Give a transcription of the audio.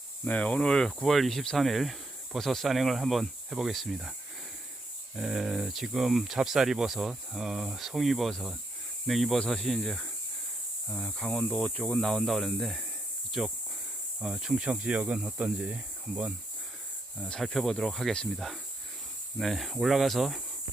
네, 오늘 9월 23일 버섯 산행을 한번 해보겠습니다. 지금 잡사리 버섯, 송이버섯, 능이버섯이 이제 강원도 쪽은 나온다 그러는데 이쪽 충청 지역은 어떤지 한번 살펴보도록 하겠습니다. 네, 올라가서.